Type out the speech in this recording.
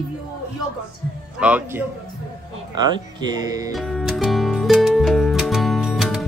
Yogurt. Okay. Yogurt. Okay.